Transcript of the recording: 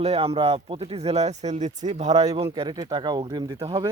আমরা প্রতিটি জেলায় সেল দিচ্ছি, ভাড়া এবং ক্যারেটের টাকা অগ্রিম দিতে হবে।